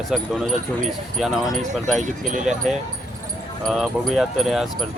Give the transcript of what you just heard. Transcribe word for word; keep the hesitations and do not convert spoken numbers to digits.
चषक दोन हजार चोवीस या नावाने ही स्पर्धा आयोजित केलेली आहे. अ, बघूया तर या स्पर्धे.